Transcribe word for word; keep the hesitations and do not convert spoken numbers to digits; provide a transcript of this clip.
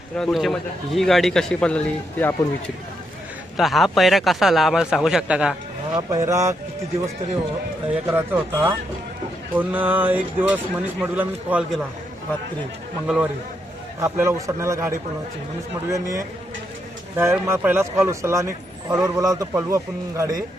मित्रांनो, ही गाडी कशी पडली ते आपण विचारू. तर हा पैरा कसा आला आम्हाला सांगू शकता का? हा पैरा किती दिवस तरी हो हे करायचा होता, पण एक दिवस मनीष मडवीला मी कॉल केला रात्री मंगळवारी, आपल्याला उसरण्याला गाडी पळवायची. मनीष मडवी यांनी डायरेक्ट मला पहिलाच कॉल उचलला आणि कॉलवर बोलावं तर पळवू आपण गाडी.